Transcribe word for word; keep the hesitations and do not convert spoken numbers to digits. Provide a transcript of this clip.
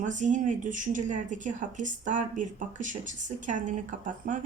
Zihin ve düşüncelerdeki hapis, dar bir bakış açısı, kendini kapatma.